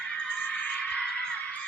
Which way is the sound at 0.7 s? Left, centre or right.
Left.